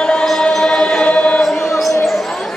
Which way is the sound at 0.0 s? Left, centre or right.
Centre.